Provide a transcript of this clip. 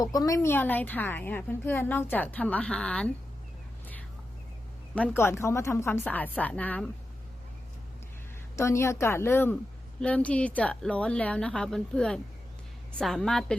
ก็ไม่มีอะไรถ่ายอ่ะเพื่อนๆ นอกจากทำอาหาร วันก่อนเขามาทำความสะอาดสระน้ำ ตอนนี้อากาศเริ่มที่จะร้อนแล้วนะคะเพื่อนๆ สามารถไป